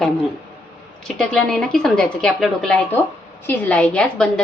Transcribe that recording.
काय म्हणून चिटकला नाही ना की समजायचं की आपला ढोकळा आहे तो शिजला आहे. गॅस बंद.